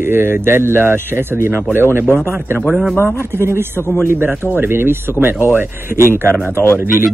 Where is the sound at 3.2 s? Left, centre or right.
Right.